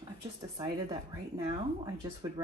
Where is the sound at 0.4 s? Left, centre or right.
Centre.